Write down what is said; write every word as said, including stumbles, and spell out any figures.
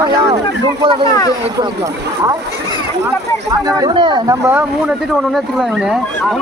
மூணு போதும், இது பண்ணிக்கலாம். இவனே நம்ம மூணு எடுத்துட்டு ஒன்று ஒன்று எடுத்துக்கலாம் இவனே.